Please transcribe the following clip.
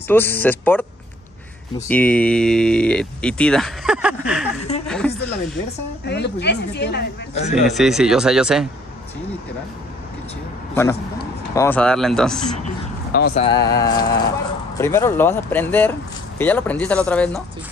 Tus Sport y Tida. ¿Viste la del Versa? ¿No le pusieron Ese sí es la del Versa. Sí, yo sé. Sí, literal. Qué chido. Bueno, vamos a darle entonces. Vamos a... Primero lo vas a prender, que ya lo prendiste la otra vez, ¿no? Sí.